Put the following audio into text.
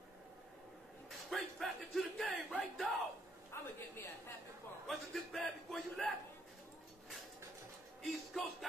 Straight back into the game, right, dog? I'ma get me a happy farm. Wasn't this bad before you left? East Coast got